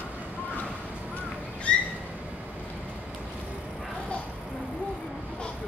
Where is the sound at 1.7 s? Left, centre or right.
Left.